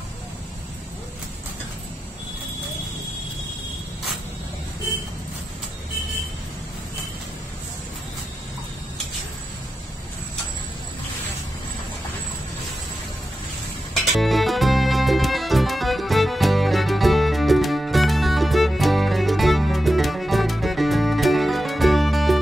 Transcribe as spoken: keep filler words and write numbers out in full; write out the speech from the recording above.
(no speech)